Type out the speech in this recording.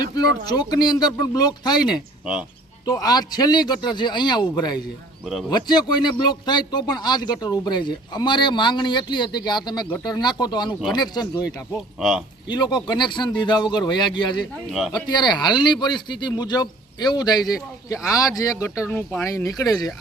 Plot ચોકની અંદર પણ block થાય ને તો આ છેલ્લી ગટર છે અહીંયા ઉભરાય છે. વચ્ચે કોઈને બ્લોક થાય તો પણ આ જ ગટર ઉભરાય છે. અમારે માંગણી એટલી હતી કે આ તમે ગટર નાખો તો આનું કનેક્શન જોઈન્ટ આપો. એ લોકો કનેક્શન દીધા વગર વયા ગયા છે. અત્યારે હાલની પરિસ્થિતિ મુજબ એવું થાય છે કે આ જે ગટરનું પાણી નીકળે છે.